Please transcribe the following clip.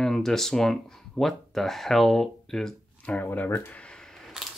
And this one, what the hell is, all right, whatever.